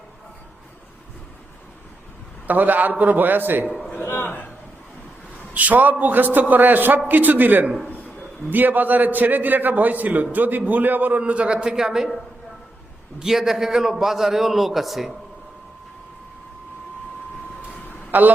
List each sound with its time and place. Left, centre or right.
2.5 s a man's voice: right
3.7 s a man's voice: centre
4.0 s a man's voice: left
5.5 s a man's voice: right
11.2 s a man's voice: right
13.2 s a man's voice: centre
18.1 s a man's voice: right